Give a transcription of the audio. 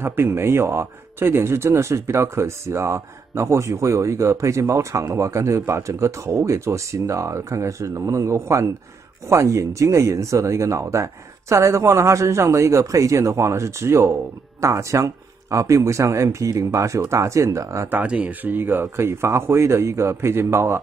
它并没有啊，这一点是真的是比较可惜了啊。那或许会有一个配件包厂的话，干脆把整个头给做新的啊，看看是能不能够换换眼睛的颜色的一个脑袋。再来的话呢，它身上的一个配件的话呢，是只有大枪啊，并不像 MP08是有大剑的啊，大剑也是一个可以发挥的一个配件包啊。